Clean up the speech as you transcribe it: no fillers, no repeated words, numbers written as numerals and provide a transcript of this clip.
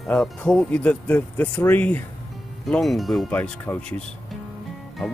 Paul, the three long wheelbase coaches are.